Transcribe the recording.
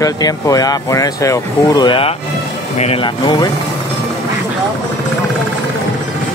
El tiempo ya a ponerse oscuro ya. Miren las nubes.